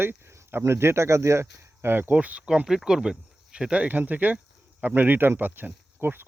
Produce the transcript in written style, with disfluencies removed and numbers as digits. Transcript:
আপনি যে টাকা দিয়ে কোর্স কমপ্লিট করবেন সেটা এখান থেকে আপনি রিটার্ন পাচ্ছেন। কোর্স।